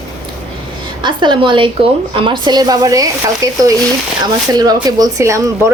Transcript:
আসসালামু আলাইকুম। আমার ছেলের বাবারে কালকে তো ঈদ, আমার ছেলের বাবাকে বলছিলাম বড়।